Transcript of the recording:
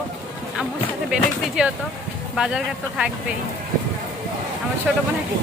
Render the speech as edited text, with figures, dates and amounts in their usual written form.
আম্মুর সাথে বেরোইছি যেহেতু বাজারঘাট তো থাকবেই। আমার ছোট বোন।